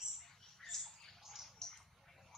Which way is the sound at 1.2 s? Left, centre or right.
Centre.